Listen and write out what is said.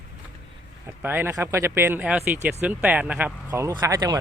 ถัดไปนะครับก็จะเป็น L4708 นะครับของลูกค้าจังหวัด